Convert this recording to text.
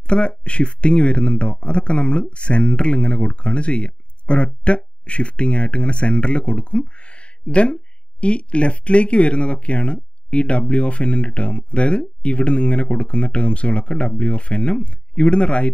എത്ര ഷിഫ്റ്റിംഗ് വരുന്നുണ്ടോ അതൊക്കെ നമ്മൾ സെൻട്രൽ ഇങ്ങനെ കൊടുക്കുകയാണ് ചെയ്യുക. ഒരൊറ്റ ഷിഫ്റ്റിംഗ് ആയിട്ട് ഇങ്ങനെ സെൻട്രൽ കൊടുക്കും. Then ഈ ലെഫ്റ്റിലേക്ക് വരുന്നതൊക്കെയാണ് ഈ ഡബ്ല്യു ഓഫ് എന്നിന്റെ ടേം. അതായത് ഇവിടുന്ന് ഇങ്ങനെ കൊടുക്കുന്ന ടേംസുകളൊക്കെ ഡബ്ല്യു ഓഫ് എന്നും ഇവിടുന്ന്.